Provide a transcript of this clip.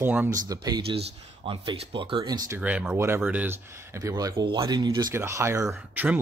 Forums, the pages on Facebook or Instagram or whatever it is, and people are like, well, why didn't you just get a higher trim